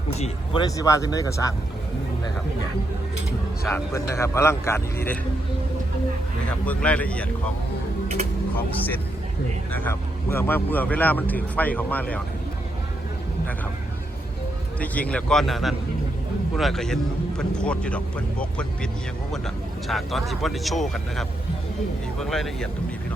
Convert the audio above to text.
จังซี่บ่ได้สิว่าจังได๋ก็สร้าง นะครับเนี่ย สร้างเพิ่นนะครับอลังการอีหลีเด้ นะครับเบิ่งรายละเอียดของเส้น นะครับ เมื่อเวลามันถือไฟเข้ามาแล้วเนี่ย นะครับ ที่จริงแล้วก้อนหน้านั้น ผู้น้อยก็เห็นเพิ่นโพสต์อยู่ดอกเพิ่นบกเพิ่นปิดอีหยังของเพิ่นน่ะฉากตอนที่เพิ่นได้โชว์กันนะครับ นี่เบิ่งรายละเอียดตรงนี้พี่น้อง